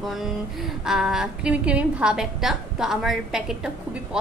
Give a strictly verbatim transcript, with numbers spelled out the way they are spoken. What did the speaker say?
এবং creamy creamy ভাব একটা। তো আমার প্যাকেটটা খুবই।